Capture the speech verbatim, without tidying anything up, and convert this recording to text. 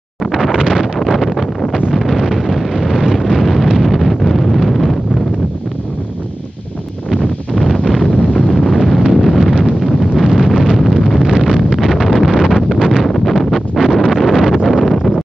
(no speech)